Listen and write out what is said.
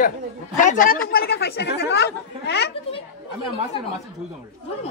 বেচারা তোমার লেগে ফাইসা গেছে গো। হ্যাঁ? আমি মাছের ঝোল দাও।